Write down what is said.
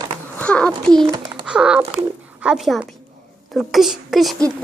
Happy, happy, happy, happy. Dur, kış kış git.